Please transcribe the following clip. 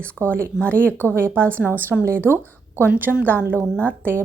తీసుకోవాలి. మరీ ఎక్కువ వేపాల్సిన అవసరం లేదు. కొంచెం దానిలో ఉన్న తేమ.